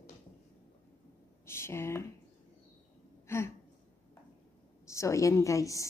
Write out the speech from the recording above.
Siya. Ha. So, ayan guys.